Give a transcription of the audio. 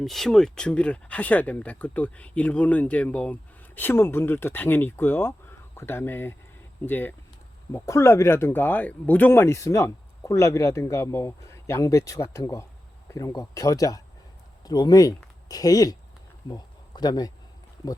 심을 준비를 하셔야 됩니다. 그 또 일부는 이제 뭐 심은 분들도 당연히 있고요. 그 다음에 이제 뭐 콜라비라든가 모종만 있으면 콜라비라든가 뭐 양배추 같은 거, 그런 거, 겨자, 로메인, 케일, 뭐 그 다음에 뭐